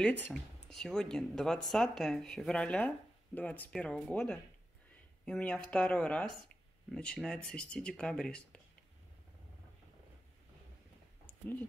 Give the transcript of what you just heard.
Лица. Сегодня 20 февраля 2021 года, и у меня второй раз начинает цвести декабрист. Видите?